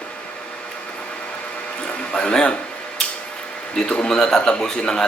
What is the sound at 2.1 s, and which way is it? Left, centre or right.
Speech, centre.